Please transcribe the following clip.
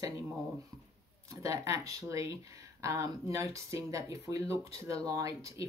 anymore. That actually noticing that if we look to the light, if